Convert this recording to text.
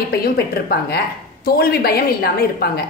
பெற்றிருப்பாங்க. தோல்வி பயம் இல்லாம இருப்பாங்க.